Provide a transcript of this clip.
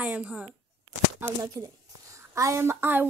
I am her. I'm not kidding. I.